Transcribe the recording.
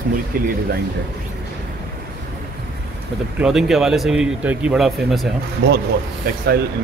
मुल्क के लिए डिज़ाइन है। मतलब क्लॉथिंग के हवाले से भी टर्की बड़ा फेमस है। हाँ, बहुत बहुत टेक्सटाइल।